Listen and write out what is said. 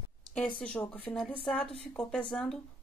Esse jogo finalizado ficou pesando